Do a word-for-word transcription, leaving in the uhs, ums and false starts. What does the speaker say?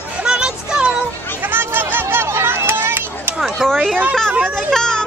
Come on, let's go. Come on, go, go, go. Come on, Corey. Come on, Corey. Here they come. Here they come.